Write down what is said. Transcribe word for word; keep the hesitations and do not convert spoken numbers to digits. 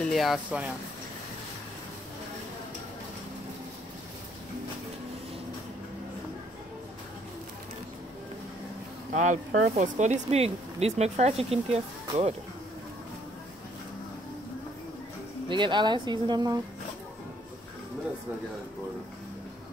Last one, yeah. All purpose. Go this big. This make fried chicken taste good. They get all I season them now? No, it's not garlic powder.